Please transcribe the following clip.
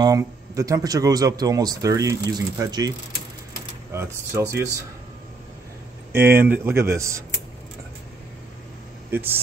The temperature goes up to almost 30 using PETG, Celsius. And look at this. It's